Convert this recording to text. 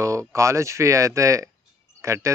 College fee అయితే కట్టే.